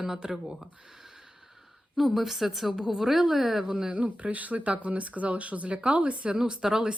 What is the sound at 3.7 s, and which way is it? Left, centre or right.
Speech, right.